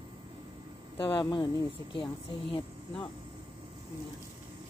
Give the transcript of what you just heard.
แต่ว่ามื้อนี้สิแกงใส่เห็ดเนาะ เนี่ย